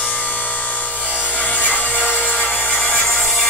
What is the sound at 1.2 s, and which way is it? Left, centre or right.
Wood, left.